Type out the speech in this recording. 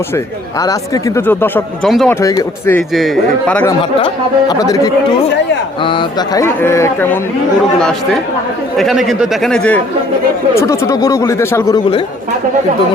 অবশ্যই। আর আজকে কিন্তু দর্শক জমজমাট হয়ে উঠছে এই যে পাড়াগ্রাম হাটটা। আপনাদেরকে একটু দেখাই কেমন গরুগুলো আসছে। এখানে কিন্তু দেখেন এই যে ছোট ছোট গরুগুলি, দেশাল গরুগুলি কিন্তু।